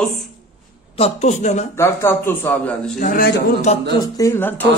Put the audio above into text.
Tattos ne lan? Dark Tattos abi yani. Şey, Yarayacık oğlum tattos değil lan. Tost.